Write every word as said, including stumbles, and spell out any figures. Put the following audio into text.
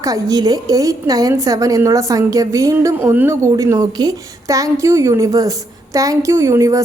കയ്യിലെ eight nine seven എന്നുള്ള സംഖ്യ വീണ്ടും ഒന്നുകൂടി നോക്കി "Thank you, universe, thank you, universe."